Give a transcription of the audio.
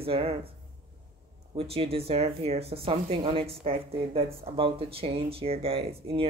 Deserve, which you deserve here. So something unexpected that's about to change here, guys, in your